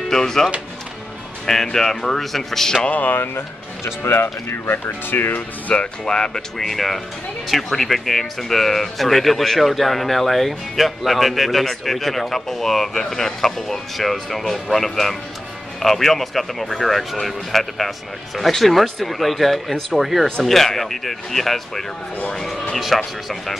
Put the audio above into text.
Those up. And Murs and Fashawn just put out a new record too. This is a collab between two pretty big names in the. And they did the show down in LA. Yeah, they've done a couple of shows, done a little run of them. We almost got them over here actually. We had to pass on it. So actually, Murs did a great in-store here some years ago. Yeah, he did. He has played here before, and he shops here sometimes.